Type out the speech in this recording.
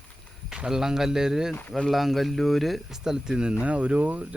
വെള്ളാങ്കല്ലൂർ സ്ഥലത്തിൽ നിന്ന് ഒരു